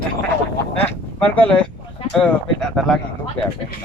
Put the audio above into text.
นะมันก็เลยเป็นอัตลักษณ์อีกรูปแบบหนึ่ง